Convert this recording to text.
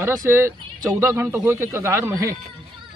12 से 14 घंटा होए के कगार में है।